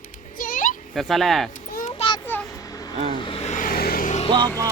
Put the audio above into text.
తెరసాలే.